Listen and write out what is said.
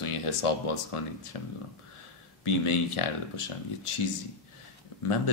یه حساب باز کنید، چه می‌دونم بیمه ای کرده باشم، یه چیزی. من به.